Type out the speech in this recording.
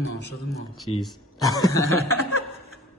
Cheese.